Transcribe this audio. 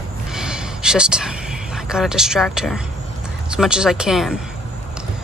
It's just, I gotta distract her as much as I can.